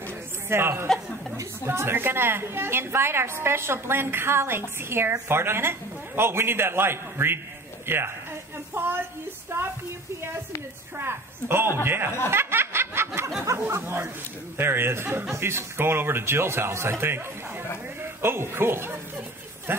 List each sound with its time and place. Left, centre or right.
0.5 s a man's voice: right
11.0 s a woman's voice: right
12.3 s snicker: right
13.7 s a man's voice: right